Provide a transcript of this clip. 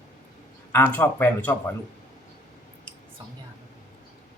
อาร์มชอบแฟนหรือชอบหอยลูก สองอย่างครับผม